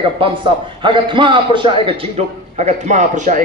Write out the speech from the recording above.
Ka bamsap, ha ka thma pyrshah ïa ka jingduk, ha ka thma pyrshah.